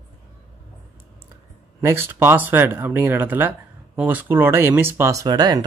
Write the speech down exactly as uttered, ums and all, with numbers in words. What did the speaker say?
Next password அப்படிங்கிற இடத்துல உங்கள் ஸ்கூலோட எமிஸ் பாஸ்வேர்டை என்டர்.